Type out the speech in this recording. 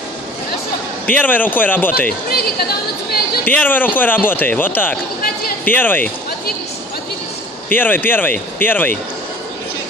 Первой рукой работай. Первой рукой работай. Вот так. Первый. Первый, первый, первый.